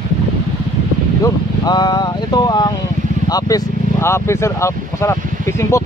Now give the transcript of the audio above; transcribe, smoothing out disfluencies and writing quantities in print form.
Yun, ito ang masarap fishing boat.